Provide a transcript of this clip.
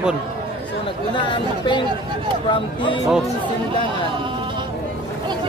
So naguna ang pink from Team Sindangan.